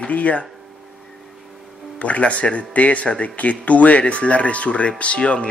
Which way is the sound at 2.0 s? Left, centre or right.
Left.